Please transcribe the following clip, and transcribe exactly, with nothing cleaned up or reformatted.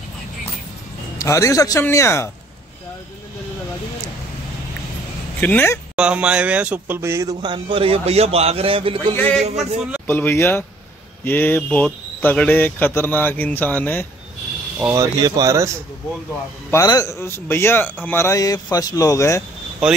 हार्दिक सक्षम नहीं आया किन्ने? हम आए हुए हैं सुप्पल भैया की दुकान पर। ये भैया भाग रहे हैं बिल्कुल वीडियो में से। सुप्पल भैया ये बहुत तगड़े खतरनाक इंसान है। और ये पारस, बोल दो आप। पारस भैया हमारा ये फर्स्ट व्लॉग है। और।